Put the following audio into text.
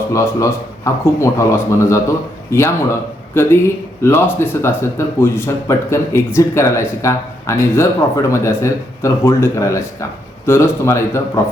Loss, loss हा खूप मोठा लॉस बनत जातो. यामुळं कधीही लॉस दिसत असेल तर पोझिशन पटकन एक्झिट करायला शिका आणि जर प्रॉफिटमध्ये असेल तर होल्ड करायला शिका, तरच तुम्हाला इथं प्रॉफिट.